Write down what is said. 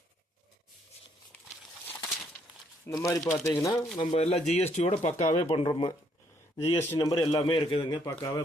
இந்த மாதிரி பார்த்தீங்கன்னா நம்ம எல்லாம் ஜிஎஸ்டியோட பக்காவே பண்ணுறோம். ஜிஎஸ்டி நம்பர் எல்லாமே இருக்குதுங்க, பக்காவே.